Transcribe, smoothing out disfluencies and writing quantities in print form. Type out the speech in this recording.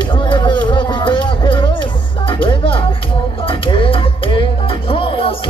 Estudio Coreográfico Ajedrez. Venga.